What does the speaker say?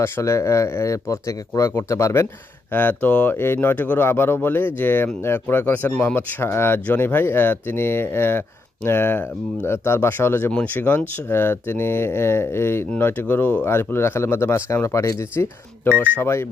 আসলে এরপর থেকে ক্রয় করতে পারবেন। তো এই 9টি গরু আবারও বলি যে ক্রয় করেছেন মোহাম্মদ জনি ভাই। তিনি তার বাসা হলো যে মুন্সিগঞ্জ। তিনি এই 9টি গরু আরিফুল রাখালের মাধ্যমে আজকে আমরা পাঠিয়ে দিচ্ছি। তো সবাই।